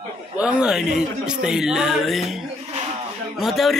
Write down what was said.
Wanga ini style lah, eh. Mga tao.